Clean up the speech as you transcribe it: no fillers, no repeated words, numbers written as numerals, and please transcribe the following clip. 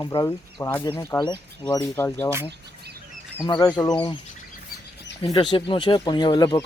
સંભળાવી, પણ આજે નહીં, કાલે વાડી કાલે જવાનું. હમણાં કઈ ચલો હું ઇન્ટર્નશીપનું છે, પણ એ હવે લગભગ.